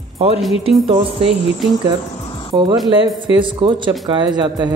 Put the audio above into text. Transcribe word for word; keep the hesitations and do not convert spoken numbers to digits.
और heating torch से heating कर ओवरलैप फेस को चिपकाया जाता है।